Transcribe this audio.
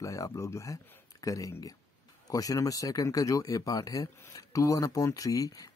आप लोग जो है करेंगे। Question number second का जो ए पार्ट है, 2 1/3।